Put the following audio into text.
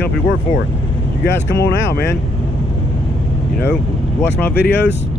Company to work for. You guys come on out, man. You know, watch my videos.